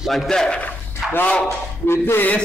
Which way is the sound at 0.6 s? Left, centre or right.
Left.